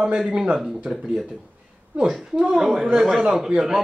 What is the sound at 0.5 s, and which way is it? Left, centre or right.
Speech, centre.